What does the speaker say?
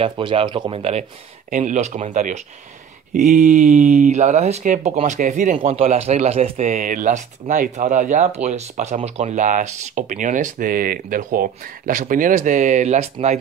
Pues ya os lo comentaré en los comentarios. Y la verdad es que poco más que decir en cuanto a las reglas de este Last Knight. Ahora ya pues pasamos con las opiniones del juego. Las opiniones de Last Knight.